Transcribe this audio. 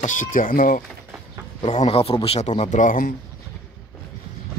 القش تاعنا، نروحو نغافروا باش يعطونا دراهم.